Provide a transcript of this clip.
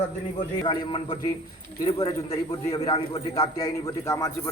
போற்றி, காளியம்மன் போற்றி, திரிபுர சுந்தரி போற்றி, அபிராமி போற்றி, காத்தியாயினி போற்றி, காமாட்சி.